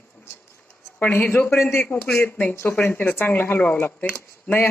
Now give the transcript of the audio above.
पण ही जोपर्यंत एक उकळी येत नाही तोपर्यंत तिला चांगलं हलवावं लागतंय. नाही.